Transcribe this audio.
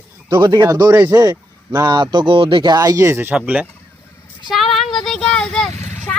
তোকে দিকে দৌড়াইছে না তোকে দেখে আইগিয়েছে সবগুলা? সাপ আঙ্গ দেখে।